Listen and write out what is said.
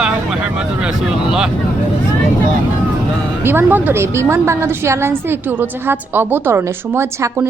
বিমানবন্দরে বিমান বাংলাদেশ এয়ারলাইন্সের একটি উড়োজাহাজ অবতরণের সময় ঝাঁকুনির।